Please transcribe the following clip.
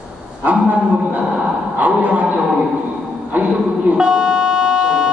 3番乗り場から青山町行き快速急行。